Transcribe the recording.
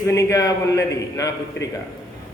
ఉన్నది నా పుత్రిక.